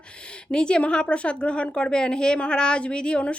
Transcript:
নিজে মহাপ্রসাদ গ্রহণ করবেন। হে মহারাজ, বিধি।